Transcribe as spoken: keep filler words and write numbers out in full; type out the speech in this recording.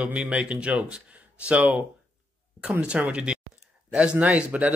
Of me making jokes. So come to terms with your demons. That's nice, but that